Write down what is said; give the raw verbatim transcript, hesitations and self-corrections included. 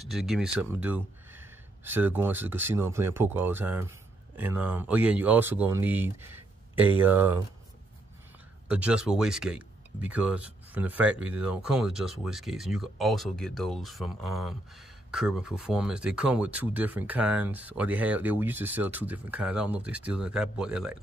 Just give me something to do instead of going to the casino and playing poker all the time. And um, oh yeah, you also gonna need a uh, adjustable wastegate, because from the factory they don't come with adjustable wastegates, and you can also get those from um, Kerbin Performance. They come with two different kinds, or they have they used to sell two different kinds. I don't know if they still. Like I bought that like.